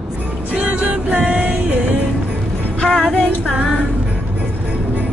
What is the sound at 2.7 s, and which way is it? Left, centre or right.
Music, centre.